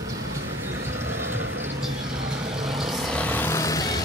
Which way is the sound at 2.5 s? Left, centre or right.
Centre.